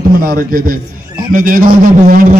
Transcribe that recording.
मना रखे थे। आपने देखा होगा भगवान।